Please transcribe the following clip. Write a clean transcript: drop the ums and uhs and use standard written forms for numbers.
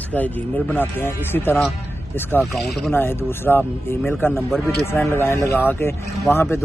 इसका जीमेल बनाते हैं, इसी तरह इसका अकाउंट बनाए, दूसरा ईमेल का नंबर भी डिफरेंट लगाएं, लगा के वहाँ पे।